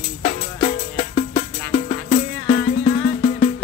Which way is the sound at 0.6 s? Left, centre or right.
Left.